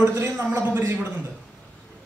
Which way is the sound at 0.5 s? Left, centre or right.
Right.